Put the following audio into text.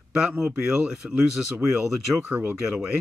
Batmobile, if it loses a wheel, the Joker will get away.